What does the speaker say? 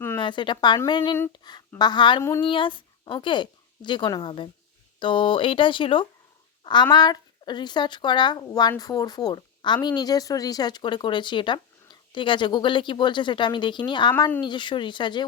সেটা পার্মানেন্ট বা হারমোনিয়াস, ওকে, যে কোনোভাবে। তো এইটা ছিল আমার রিসার্চ করা 144। আমি নিজস্ব রিসার্চ করে করেছি এটা, ঠিক আছে? গুগলে কি বলছে সেটা আমি দেখিনি, আমার নিজস্ব রিসার্চে।